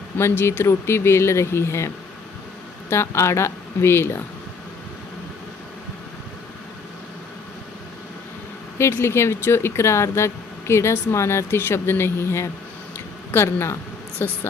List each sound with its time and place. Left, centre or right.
0.2 s speech: left
2.9 s speech: left
8.8 s a woman's voice: left